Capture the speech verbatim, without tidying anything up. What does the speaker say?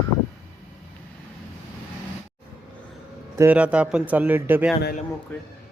तर आता आपण चाललोय डबे आणायला मोकळे.